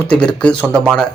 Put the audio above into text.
முத்துவிற்கு சொந்தமான.